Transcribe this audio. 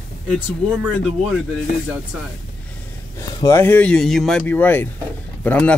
It's warmer in the water than it is outside. Well, I hear you. You might be right, but I'm not.